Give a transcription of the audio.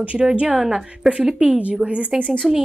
Tireoidiana, perfil lipídico, resistência à insulina.